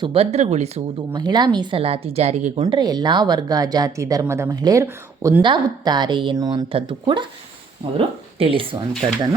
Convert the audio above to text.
ಸುಭದ್ರಗೊಳಿಸುವುದು. ಮಹಿಳಾ ಮೀಸಲಾತಿ ಜಾರಿಗೆಗೊಂಡರೆ ಎಲ್ಲ ವರ್ಗ, ಜಾತಿ, ಧರ್ಮದ ಮಹಿಳೆಯರು ಒಂದಾಗುತ್ತಾರೆ ಎನ್ನುವಂಥದ್ದು ಕೂಡ ಅವರು ತಿಳಿಸುವಂಥದ್ದನ್ನು.